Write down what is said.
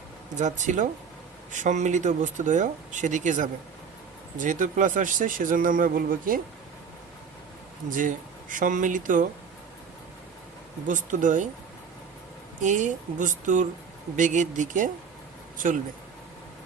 যাচ্ছিল, সম্মিলিত বস্তুদ্বয় সেদিকে যাবে। যেহেতু প্লাস আসছে, সেজন্য আমরা বলবো কি যে সম্মিলিত বস্তুদ্বয় এ বস্তুর বেগের দিকে চলবে।